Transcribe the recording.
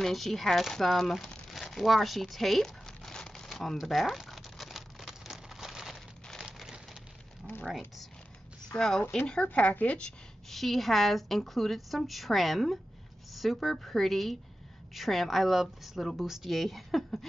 And she has some washi tape on the back. All right. So in her package, she has included some trim, super pretty trim. I love this little bustier.